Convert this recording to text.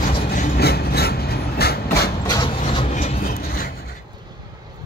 (no speech)